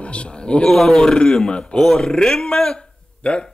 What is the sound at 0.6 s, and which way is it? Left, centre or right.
Speech, centre.